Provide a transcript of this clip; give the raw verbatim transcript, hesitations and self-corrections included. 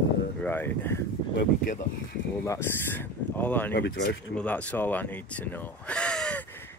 Right. Where we gather. Well, that's all I need. Where we drive to. Well, that's all I need to know.